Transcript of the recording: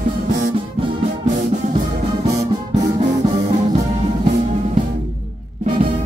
(no speech)